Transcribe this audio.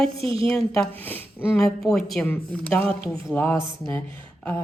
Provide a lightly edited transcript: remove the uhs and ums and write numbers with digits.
Пацієнта, потім дату, власне,